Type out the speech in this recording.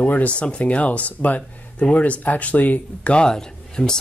The Word is something else, but the Word is actually God Himself.